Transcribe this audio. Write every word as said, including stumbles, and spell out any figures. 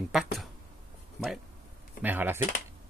Impacto. Bueno, mejor así.